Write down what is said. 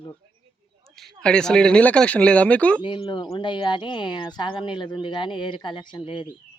అది అసలు ఈడ నీళ్ళ కనెక్షన్ లేదా మీకు? నీళ్ళు ఉండయి కానీ సాగర్ నీళ్ళది ఉంది కానీ ఏరి కలెక్షన్ లేదు.